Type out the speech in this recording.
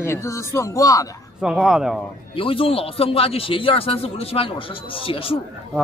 人这是算卦的。算卦的啊。有一种老算卦就写1、2、3、4、5、6、7、8、9、10，写数。